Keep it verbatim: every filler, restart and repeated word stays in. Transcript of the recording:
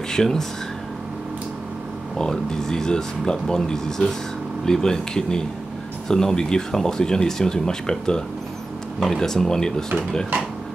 Infections or diseases, bloodborne diseases, liver and kidney. So now we give some oxygen, he seems to be much better. Now he doesn't want it also there.